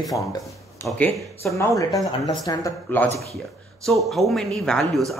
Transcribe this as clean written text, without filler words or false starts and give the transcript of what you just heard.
Formed. Okay, so now let us understand the logic here. So how many values